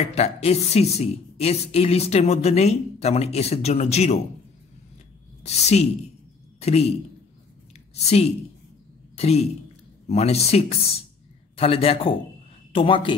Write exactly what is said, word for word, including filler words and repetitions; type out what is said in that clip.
একটা SCC, S এই লিস্টের মধ্যে নেই, তার মানে এস এর জন্য zero. C three, C three মানে সিক্স। তাহলে দেখো তোমাকে।